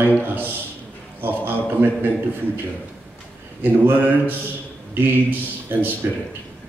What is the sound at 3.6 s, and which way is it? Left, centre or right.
Speech, right.